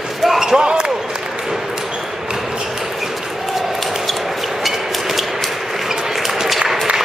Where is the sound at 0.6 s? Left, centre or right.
Right.